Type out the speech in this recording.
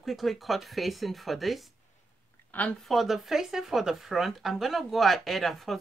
Quickly cut facing for this. And for the facing for the front, I'm going to go ahead and first